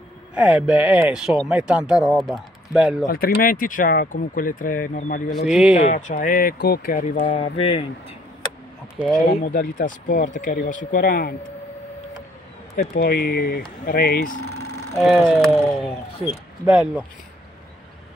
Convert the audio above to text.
Eh beh, insomma, è tanta roba. Bello. Altrimenti c'ha comunque le tre normali velocità, c'ha Eco che arriva a 20, c'è la modalità Sport che arriva su 40 e poi Race. Sì, bello.